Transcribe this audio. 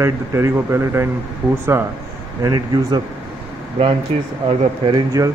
The pterygopalatine fossa, and it gives the branches are the pharyngeal.